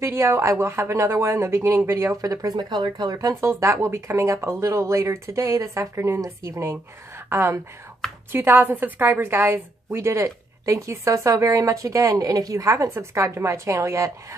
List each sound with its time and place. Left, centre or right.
0.0 s a woman's voice: right
6.0 s a woman's voice: right